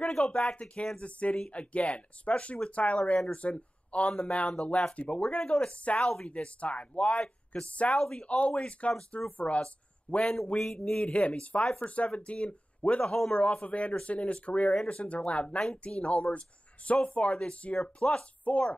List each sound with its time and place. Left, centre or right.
0.0 s speech: centre
10.3 s speech: centre
10.9 s speech: centre